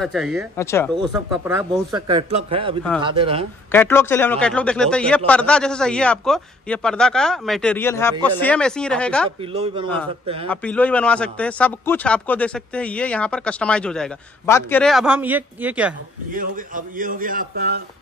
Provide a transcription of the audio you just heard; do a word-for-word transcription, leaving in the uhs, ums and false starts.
चाहिए। अच्छा। तो वो सब कपड़ा बहुत सा कैटलॉग है, अभी दिखा दे रहे हैं। कैटलॉग चलिए हम लोग कैटलॉग देख लेते हैं। ये पर्दा जैसे चाहिए आपको, ये पर्दा का मटेरियल है, आपको सेम ऐसे ही रहेगा। पिल्लो भी बनवा सकते हैं, आप पिलो ही बनवा सकते हैं, सब कुछ आपको दे सकते हैं। ये यहाँ पर कस्टमाइज हो जाएगा। बात करें अब हम ये ये क्या है, ये हो गया, अब ये हो गया आपका।